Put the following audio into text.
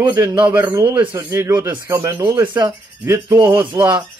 Люди навернулись, одні люди схаменулися від того зла.